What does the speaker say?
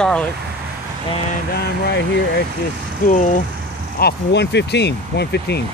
Charlotte, and I'm right here at this school off of 115.